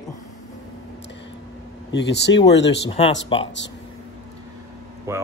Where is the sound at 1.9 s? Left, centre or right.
Left.